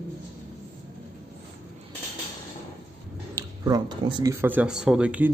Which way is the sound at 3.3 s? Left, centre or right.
Centre.